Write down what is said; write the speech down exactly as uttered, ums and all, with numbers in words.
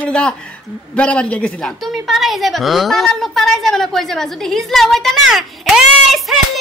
বেড়া বাড়ি গেছিলাম। তুমি পাড়ায় যাবা, তুমি পাড়ার লোক পাড়ায় যাবে না কই যাবা? যদি হিজলা হইতা না এই।